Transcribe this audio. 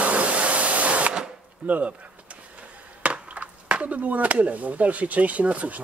No dobra. To by było na tyle. No w dalszej części, no cóż,